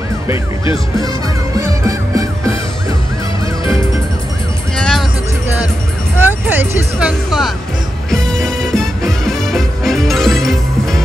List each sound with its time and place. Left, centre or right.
1.0 s music: centre
4.7 s music: centre
6.1 s music: centre